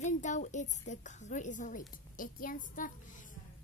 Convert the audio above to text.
Even though it's the color is like icky and stuff.